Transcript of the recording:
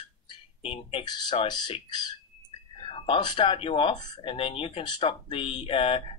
In exercise 6. I'll start you off and then you can stop the